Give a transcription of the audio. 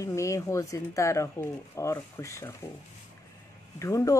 में हो, जिंदा रहो और खुश रहो। ढूंढो।